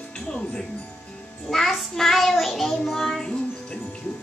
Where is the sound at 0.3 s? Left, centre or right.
Centre.